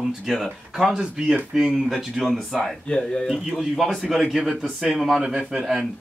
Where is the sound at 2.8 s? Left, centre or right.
Centre.